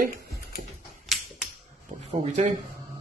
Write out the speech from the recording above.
But before we do,